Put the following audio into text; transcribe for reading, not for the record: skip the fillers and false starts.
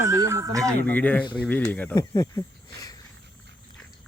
നിങ്ങൾക്ക് ഈ video reveal ചെയ്യും കേട്ടോ.